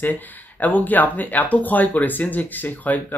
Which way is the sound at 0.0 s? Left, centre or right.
Left.